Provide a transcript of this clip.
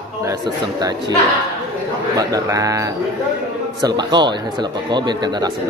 ដែលសុទ្ធសឹងតែជាបាទតារាសិល្បករ សិល្បករមានទាំងតារាសម្